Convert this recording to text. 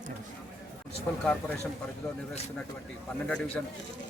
Municipal corporation పరిధిలో నిర్వహిస్తున్నటువంటి 12వ division.